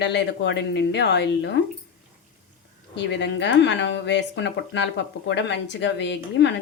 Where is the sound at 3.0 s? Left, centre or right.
Left.